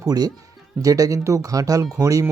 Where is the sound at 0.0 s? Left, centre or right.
Right.